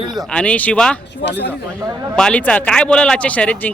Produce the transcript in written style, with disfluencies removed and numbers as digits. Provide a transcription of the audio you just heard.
आणि शिवा पालीचा. काय बोलाल आजच्या शर्यत?